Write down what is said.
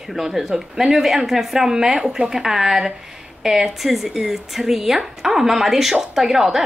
Hur lång tid det tog. Men nu är vi äntligen framme och klockan är 2:50. Ah, mamma, det är 28 grader.